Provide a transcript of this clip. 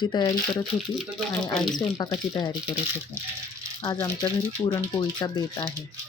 तयारी करत होती आणि आई स्वयंपाकाची तयारी करत होती. आज आमच्या घरी पुरणपोळीचा बेत आहे.